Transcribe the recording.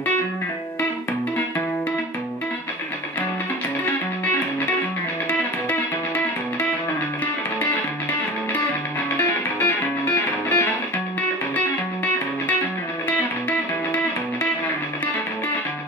(no speech)